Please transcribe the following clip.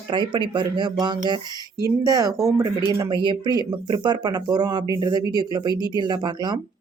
Try பண்ணி பாருங்கள். வாங்க, இந்த ஹோம் ரெமடியை நம்ம எப்படி ப்ரிப்பேர் பண்ண போகிறோம் அப்படின்றத வீடியோக்குள்ளே போய் டீட்டெயிலாக பார்க்கலாம்.